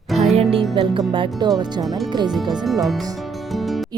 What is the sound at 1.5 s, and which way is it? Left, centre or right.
Speech, right.